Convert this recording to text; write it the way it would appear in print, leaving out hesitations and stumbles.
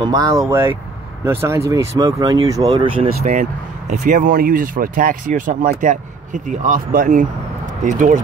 A mile away. No signs of any smoke or unusual odors in this van. If you ever want to use this for a taxi or something like that, hit the off button. These doors.